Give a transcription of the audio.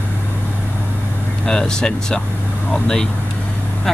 sensor on the